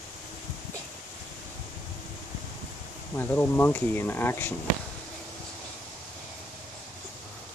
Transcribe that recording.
My little monkey in action.